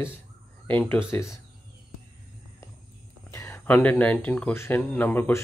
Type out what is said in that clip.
Entosis. 119 question number.